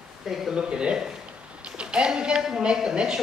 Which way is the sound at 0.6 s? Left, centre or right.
Right.